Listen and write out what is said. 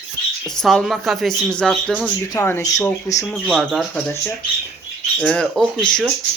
Salma kafesimize attığımız bir tane şov kuşumuz vardı arkadaşlar. O kuşu.